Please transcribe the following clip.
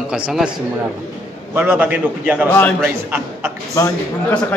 Mukasa nga simulaba. Waliwo abagenda okujja nga ba surprise acts. Bangi Mukasa.